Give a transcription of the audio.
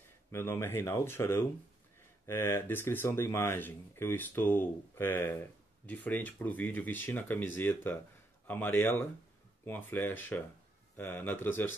Meu nome é Reinaldo Charão. Descrição da imagem: eu estou de frente para o vídeo vestindo a camiseta amarela com a flecha na transversal.